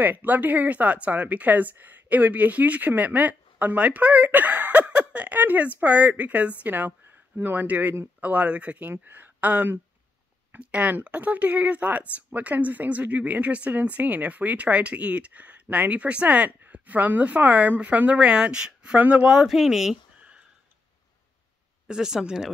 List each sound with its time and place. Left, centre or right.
0.0 s speech: right
8.9 s a woman's voice: right; by 19.5 s centre
19.5 s speech: centre
21.8 s speech: centre